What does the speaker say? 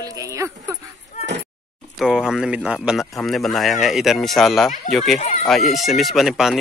गई हूँ। तो हमने बनाया है इधर मसाला, जो कि इससे मिसबा ने पानी।